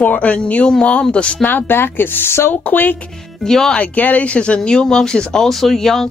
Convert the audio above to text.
For a new mom, the snapback is so quick. Yo, I get it. She's a new mom. She's also young.